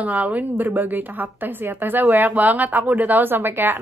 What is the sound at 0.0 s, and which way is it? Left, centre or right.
A woman's voice, right.